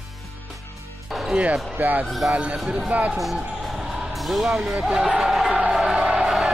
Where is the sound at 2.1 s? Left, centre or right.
Centre.